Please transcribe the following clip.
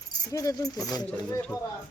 घेऊ दे दोन तीन. दोन चार घेऊन ठेव.